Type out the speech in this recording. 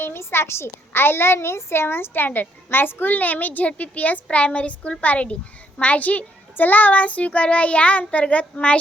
Name is Sakshi. I learn in 7th standard. My school name is ZPPS Primary School, Pardi. माझी चला आव्हान स्वीकारूया या अंतर्गत माझी.